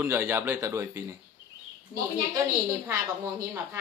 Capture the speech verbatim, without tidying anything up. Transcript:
คุณย่อยยับเลยตาด้วยปีนี้ นี่นี่ตัวนี้นี่พาบักม่วงหินมาพ